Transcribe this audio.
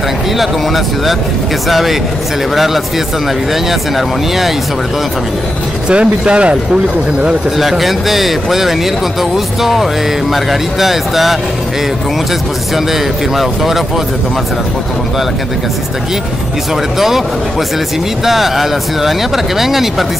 Tranquila, como una ciudad que sabe celebrar las fiestas navideñas en armonía y sobre todo en familia. Se va a invitar al público en general a que La gente puede venir con todo gusto. Margarita está con mucha disposición de firmar autógrafos, de tomarse la foto con toda la gente que asiste aquí y sobre todo, pues se les invita a la ciudadanía para que vengan y participen.